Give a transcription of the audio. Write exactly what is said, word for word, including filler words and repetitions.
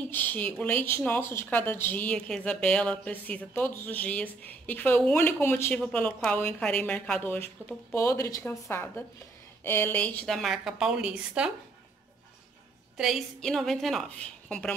O leite nosso de cada dia, que a Isabela precisa todos os dias, e que foi o único motivo pelo qual eu encarei mercado hoje, porque eu tô podre de cansada. É leite da marca Paulista, três e noventa e nove. Compramos.